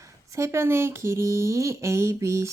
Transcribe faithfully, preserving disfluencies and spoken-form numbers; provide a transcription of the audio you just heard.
세 변의 길이 A, B,